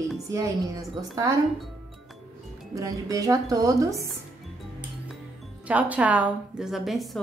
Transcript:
E aí, meninas, gostaram? Grande beijo a todos. Tchau, tchau. Deus abençoe.